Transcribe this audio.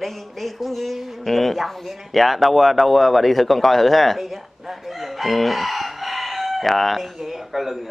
Đi cũng gì vòng vậy nè. Dạ, đâu bà đi thử con coi thử ha. Đi đó, đi vậy. Ừ. Dạ. Đi vậy.